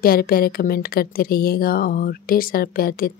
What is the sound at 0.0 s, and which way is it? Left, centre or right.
Speech, left.